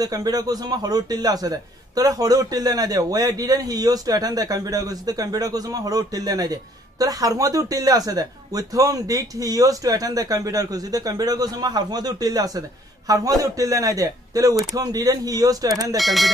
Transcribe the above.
Computer course ma hoçé uththíl de asé de. Tóile hoçé uththíl de nai de. Where didn't he used to attend the computer course? Te computer course ma hoçé uththíl de nai de. Tóile har fúañti uththíl de asé de. With whom did he used to attend the computer course? Te computer course ma har fúañti uththíl de asé de. Har fúañti uththíl de nai de. Tóile with whom didn't he used to attend the computer